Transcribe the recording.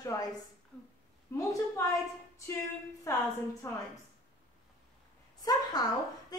Rice, multiplied 2,000 times. Somehow,